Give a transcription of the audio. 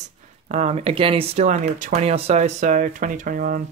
Again, he's still only 20 or so, so 20, 21.